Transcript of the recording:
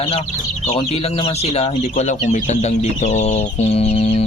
Ano, kakunti lang naman sila, hindi ko alam kung may tandang dito o kung